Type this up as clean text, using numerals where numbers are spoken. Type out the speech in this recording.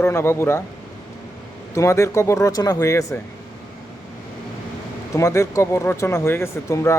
না বাবুরা, তোমাদের কবর রচনা হয়ে গেছে, তোমাদের কবর রচনা হয়ে গেছে। তোমরা।